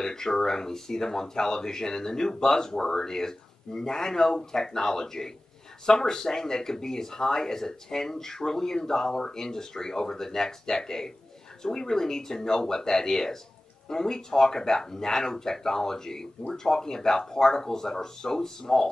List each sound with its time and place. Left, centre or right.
0.0 s speech: centre